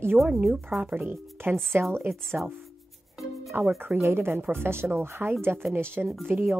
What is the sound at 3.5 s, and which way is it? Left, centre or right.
A woman's voice, right.